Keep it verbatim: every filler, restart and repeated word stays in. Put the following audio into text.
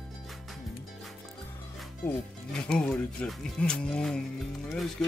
Mm. Åh, vad du trött. Mm, jag älskar.